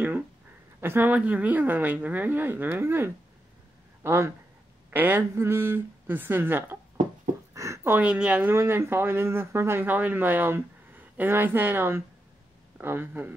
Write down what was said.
You. I started watching your videos, by the way. They're very nice. They're very good. Anthony DeSenza. Okay, yeah, this one I commented. This is the first time I commented my, and I said,